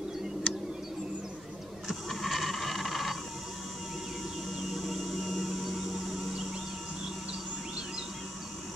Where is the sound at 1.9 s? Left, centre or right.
Centre.